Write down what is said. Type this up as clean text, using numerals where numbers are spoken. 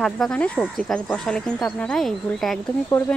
ছাদ বাগানে সবজি গাছ বসালে কিন্তু আপনারা এই ভুলটা একদমই করবেন।